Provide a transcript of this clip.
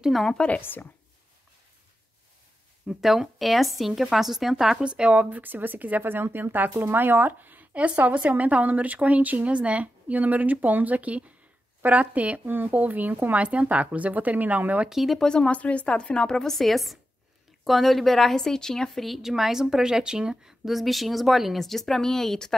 E não aparece, ó. Então, é assim que eu faço os tentáculos. É óbvio que se você quiser fazer um tentáculo maior, é só você aumentar o número de correntinhas, né? E o número de pontos aqui pra ter um polvinho com mais tentáculos. Eu vou terminar o meu aqui e depois eu mostro o resultado final pra vocês, quando eu liberar a receitinha free de mais um projetinho dos bichinhos bolinhas. Diz pra mim aí, tu tá